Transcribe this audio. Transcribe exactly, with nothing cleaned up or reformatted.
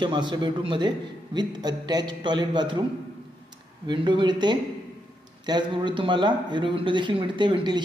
Master बेडरूममध्ये with attach toilet bathroom window मिळते. त्याचबरोबर तुम्हाला एरो विंडो देखील मिळते. व्हेंटिलेशन.